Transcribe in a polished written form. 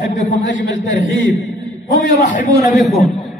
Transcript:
بكم أجمل ترحيب، هم يرحبون بكم.